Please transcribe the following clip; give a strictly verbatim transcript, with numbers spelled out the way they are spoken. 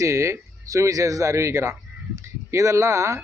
சுவிசேஷத்தை அறிவிக்கிறான். இதெல்லாம்.